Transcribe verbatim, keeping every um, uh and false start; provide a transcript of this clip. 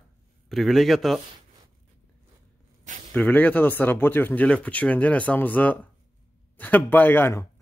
Привилегията, привилегията да се работи в неделя в почивен ден е само за Байгано.